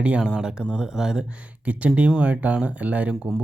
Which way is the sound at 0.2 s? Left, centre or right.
Centre.